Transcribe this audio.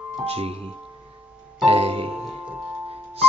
G, A.